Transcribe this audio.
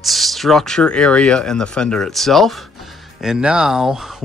structure area and the fender itself. And now